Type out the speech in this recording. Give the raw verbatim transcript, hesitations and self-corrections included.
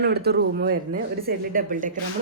ഇവിടുത്തെ റൂം വരുന്നത്. ഒരു സൈഡിൽ ഡബിൾ ഡെക്കർ. നമ്മൾ.